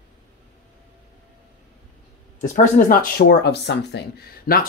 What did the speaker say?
This person is not sure of something, not